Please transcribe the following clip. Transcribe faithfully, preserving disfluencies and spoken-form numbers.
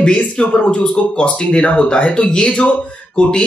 Base के ऊपर मुझे उसको कॉस्टिंग देना होता है। तो ये जो कोटेशन।